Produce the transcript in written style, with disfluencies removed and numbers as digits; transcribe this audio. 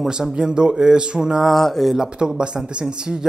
Como están viendo, es una laptop bastante sencilla.